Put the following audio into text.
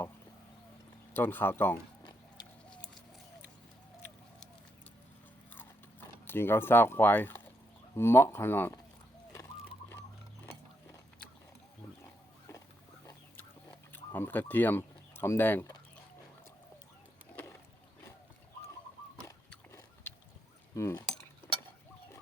ต้นคาวตอง กิ๋นกับซาวควาย เหมาะขนาด หอมกระเทียม หอมแดง